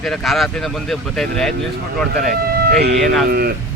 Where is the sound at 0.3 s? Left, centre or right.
Centre.